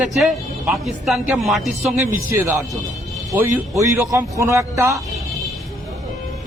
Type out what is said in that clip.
পাকিস্তানকে মাটির সঙ্গে মিশিয়ে দেওয়ার জন্য। ওই রকম কোনো একটা।